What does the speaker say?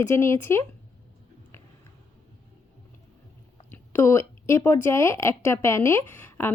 ভেজে নিয়েছি। তো এ পর্যায়ে একটা প্যানে।